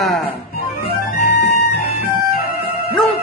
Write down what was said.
Nunca.